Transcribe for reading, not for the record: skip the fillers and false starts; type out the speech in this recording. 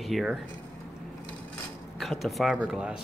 Here, cut the fiberglass.